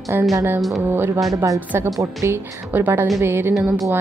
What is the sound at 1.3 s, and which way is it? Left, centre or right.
A woman's voice, right.